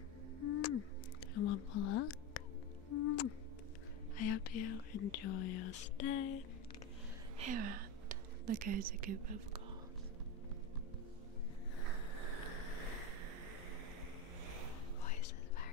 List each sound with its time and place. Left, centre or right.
0.4 s music: left
1.3 s whispering: left
2.9 s music: left
4.2 s speech: left
7.3 s speech: right